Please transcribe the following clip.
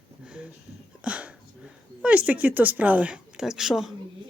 Ось такі то справи. Так що.